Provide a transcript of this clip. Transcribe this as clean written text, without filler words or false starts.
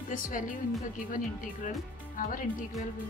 This value in the given integral, our integral will